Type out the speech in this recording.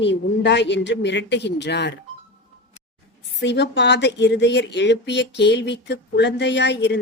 நீ உண்டாய் என்று மிரட்டுகின்றார். சிவபாத இருதயர் எழுப்பிய கேள்விக்குக் குழந்தையாய்.